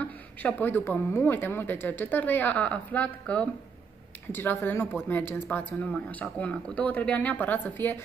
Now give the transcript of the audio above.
Și apoi, după multe, multe cercetări, Rea a aflat că girafele nu pot merge în spațiu numai așa cu una, cu două, trebuia neapărat să fie.